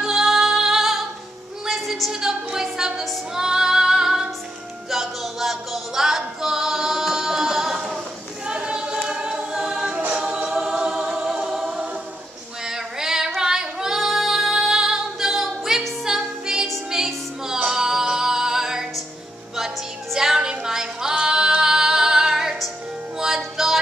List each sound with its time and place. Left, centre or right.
0.0 s music: centre
1.7 s a sound: centre
3.3 s female singing: centre
4.9 s a capella: centre
8.5 s choir: centre
12.6 s female singing: centre
16.1 s music: centre